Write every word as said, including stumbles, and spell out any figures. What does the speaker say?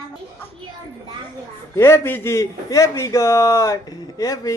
એ PG, એ પી ગઈ, એ પી.